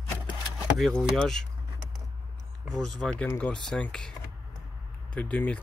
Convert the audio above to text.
Verrouillage Volkswagen Golf 5 de.